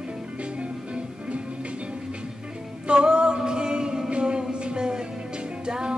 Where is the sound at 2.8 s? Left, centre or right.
Right.